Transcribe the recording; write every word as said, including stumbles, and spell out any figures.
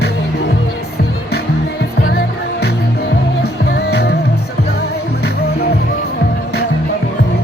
Sabay manonood.